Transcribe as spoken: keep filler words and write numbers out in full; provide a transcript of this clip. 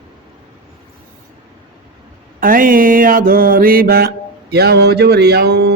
আইয়াদরিবা, ইয়া wow জবর ইয়াও।